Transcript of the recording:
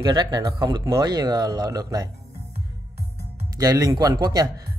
Cái rách này nó không được mới như là đợt này. Dây link của Anh Quốc nha.